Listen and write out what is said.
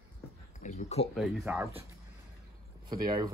Is we cut these out for the